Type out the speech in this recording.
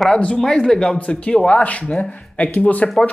E o mais legal disso aqui, eu acho, né, é que você pode